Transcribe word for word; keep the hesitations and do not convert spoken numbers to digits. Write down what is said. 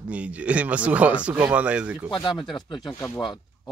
Nie idzie, ma sucho, sucho ma na języku. I wkładamy teraz, plecionka była.